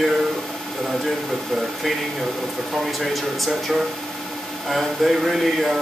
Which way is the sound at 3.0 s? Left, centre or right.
Centre.